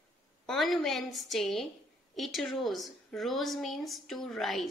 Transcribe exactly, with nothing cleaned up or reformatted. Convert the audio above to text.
On Wednesday it rose. Rose means to rise.